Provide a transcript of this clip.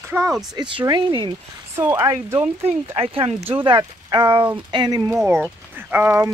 Clouds, it's raining, so I don't think I can do that anymore.